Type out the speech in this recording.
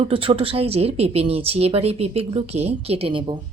দুটো ছোটো সাইজের পেঁপে নিয়েছি। এবার এই পেঁপেগুলোকে কেটে নেব।